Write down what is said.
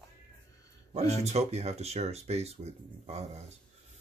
Why does Utopia have to share a space with Odd Eyes?